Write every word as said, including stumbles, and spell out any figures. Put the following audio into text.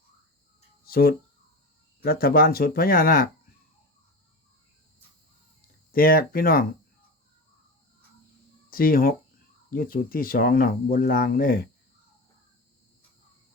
สูตร รัฐบาลสูตรพญานาค แตกพี่น้อง สี่หกยุดสูตรที่สองเนาะบนรางเด้อ